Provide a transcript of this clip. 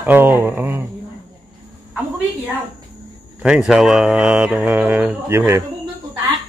Ồ. Ông có biết gì đâu. Thấy sao Diệu Hiền? Tôi múc nước tôi tạt.